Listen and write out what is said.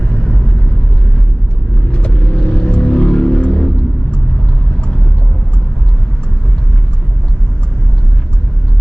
(no speech)